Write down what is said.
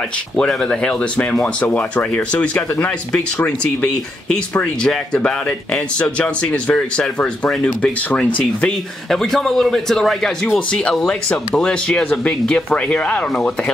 Whatever the hell this man wants to watch right here. So he's got the nice big screen TV. He's pretty jacked about it. And so John Cena is very excited for his brand new big screen TV. If we come a little bit to the right, guys, you will see Alexa Bliss. She has a big gift right here. I don't know what the hell